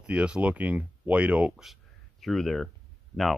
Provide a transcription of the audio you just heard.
Healthiest looking white oaks through there. Now,